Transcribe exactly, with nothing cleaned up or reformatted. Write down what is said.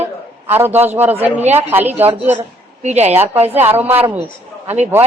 আরো দশ বারো জন নিয়ে খালি দরজের পিড়ায় আর কয় যে আরো মারমু। আমি ভয়।